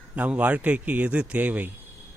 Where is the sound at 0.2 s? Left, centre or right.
Centre.